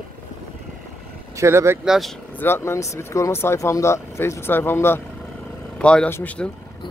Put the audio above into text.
Kelebekler Ziraat Mühendisi Bitki Koruma sayfamda, Facebook sayfamda paylaşmıştım.